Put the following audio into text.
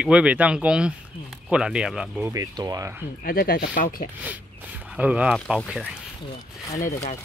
话袂当讲过来粒啦，无袂大啦。啊，再共伊包起来。好啊，包起来。好啊，按呢就共。